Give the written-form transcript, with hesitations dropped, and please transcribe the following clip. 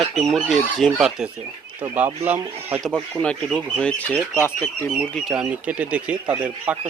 একটি মুরগি জিম পারতেছে, তো ভাবলাম হয়তোবা কোনো একটি রোগ হয়েছে। তো আজকে একটি মুরগিকে আমি কেটে দেখি তাদের পাক।